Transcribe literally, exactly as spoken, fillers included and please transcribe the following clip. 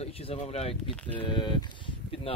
І чи замовляють під, е, під.